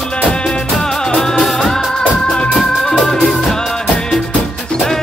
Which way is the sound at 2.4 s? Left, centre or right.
Centre.